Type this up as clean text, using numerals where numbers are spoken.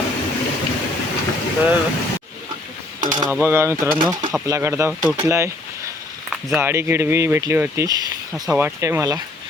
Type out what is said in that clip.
तर हा बघा मित्रांनो, आपला गडदा तुटला आहे. जाडी किडवी भेटली होती असं वाटतंय मला.